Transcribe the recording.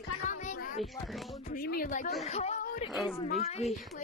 Basically. What do you mean, like the code is my Basically.